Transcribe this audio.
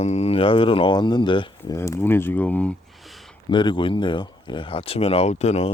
야외로 나왔는데, 눈이 지금 내리고 있네요. 아침에 나올 때는.